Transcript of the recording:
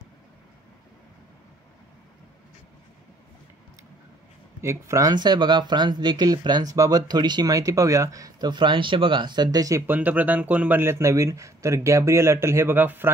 एक फ्रान्स आहे बघा, फ्रान्स देखील, फ्रान्सबाबत थोडीशी माहिती पाहूया. तर फ्रान्सचे बघा सध्याचे पंतप्रधान कोण बनलेत नवीन, तर गॅब्रियल अटल हे बघा.